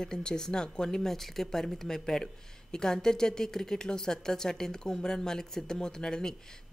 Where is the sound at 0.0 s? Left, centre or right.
Centre.